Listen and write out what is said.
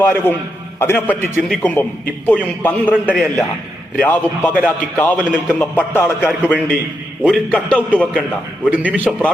നിലവാരവും അതിനെപ്പറ്റി ചിന്തിക്കുമ്പം ഇപ്പോഴും 12:30 രാവ് പകലാക്കി കാവൽ നിൽക്കുന്ന പട്ടാളക്കാർക്ക് വേണ്ടി ഒരു കട്ടൗട്ട് വെക്കണ്ട, ഒരു നിമിഷം.